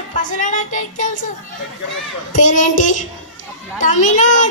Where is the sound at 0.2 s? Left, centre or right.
Left.